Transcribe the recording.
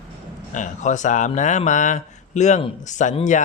ข้อ 3 นะมาเรื่องสัญญา